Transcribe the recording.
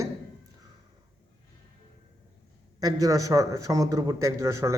একজোড়া সমুদ্রবর্তী একজোড়া সরলরেখা।